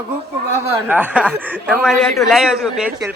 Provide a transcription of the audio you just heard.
ખૂબ ખૂબ આભાર. તમારી હાટુ લાવ્યો છું સ્પેશિયલ.